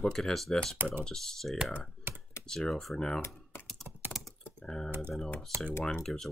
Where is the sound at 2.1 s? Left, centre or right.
Right.